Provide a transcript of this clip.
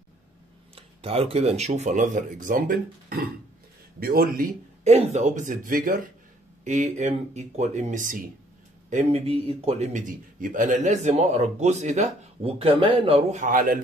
تعالوا كده نشوف another example. بيقول لي in the opposite figure AM equal MC، MB equal MD. يبقى أنا لازم اقرا الجزء ده وكمان أروح على.